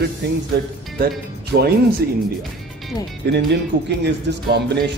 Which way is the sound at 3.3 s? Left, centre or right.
Right.